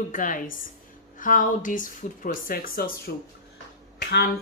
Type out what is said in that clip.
Guys how this food processor stroke hand.